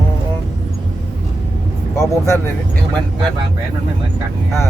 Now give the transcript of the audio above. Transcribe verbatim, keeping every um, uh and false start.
พอบูมสั้นเนี่ยเหมือน การวางแผนมันไม่เหมือนกันไง อ่า